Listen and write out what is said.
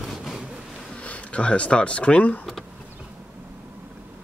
Car has start screen.